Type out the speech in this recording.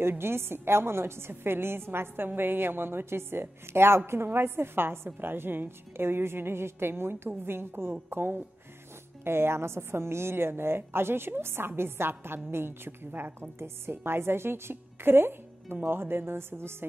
Eu disse, é uma notícia feliz, mas também é uma notícia, é algo que não vai ser fácil pra gente. Eu e o Júnior, a gente tem muito vínculo com a nossa família, né? A gente não sabe exatamente o que vai acontecer, mas a gente crê numa ordenança do Senhor.